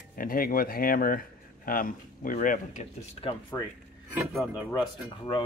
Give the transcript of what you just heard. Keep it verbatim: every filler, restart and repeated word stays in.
And hitting with a hammer, um, we were able to get this to come free from the rust and corrosion.